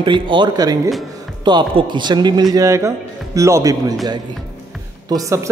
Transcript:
Entry और करेंगे तो आपको किचन भी मिल जाएगा, लॉबी भी मिल जाएगी। तो सबसे